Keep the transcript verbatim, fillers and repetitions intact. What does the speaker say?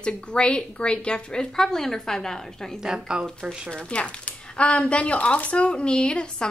It's a great, great gift. It's probably under five dollars, don't you think? Oh, for sure. Yeah. Um, then you'll also need some